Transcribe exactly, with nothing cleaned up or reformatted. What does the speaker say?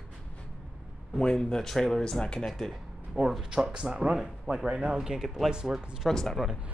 when the trailer is not connected or the truck's not running. Like right now, you can't get the lights to work 'cause the truck's not running.